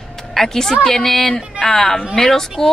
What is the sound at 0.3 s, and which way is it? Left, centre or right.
A woman's voice, centre.